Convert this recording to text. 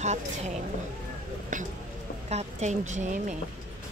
Captain. Captain Jimmy.